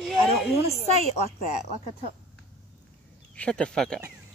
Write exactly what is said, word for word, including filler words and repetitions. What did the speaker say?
I don't want to say it like that. Like I told. Shut the fuck up.